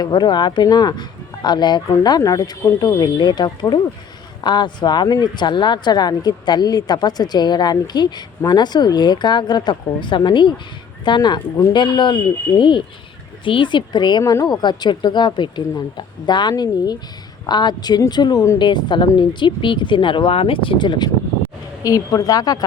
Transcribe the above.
ఎవరు ఆపినా లేకుండా నడుచుకుంటూ వెళ్ళేటప్పుడు ఆ స్వామిని చల్లార్చడానికి, తల్లి తపస్సు చేయడానికి, మనసు ఏకాగ్రత కోసమని తన గుండెల్లోని తీసి ప్రేమను ఒక చెట్టుగా పెట్టిందంట. దానిని ఆ చెంచులు ఉండే స్థలం నుంచి పీకి తిన్నారు. ఆమె చెంచులక్ష్మి. ఇప్పుడు దాకా.